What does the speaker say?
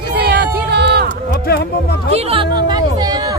주세요. 뒤로. 앞에 한 번만 뒤로 한번 봐주세요.